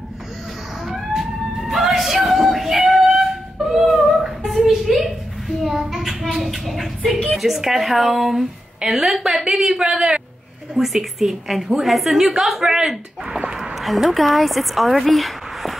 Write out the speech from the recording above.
Bonjour! Hast du mich lieb? Ja. Just got home and look, my baby brother who's 16 and who has a new girlfriend. Hello guys, it's already